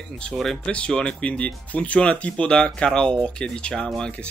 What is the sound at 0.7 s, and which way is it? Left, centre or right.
Speech, centre.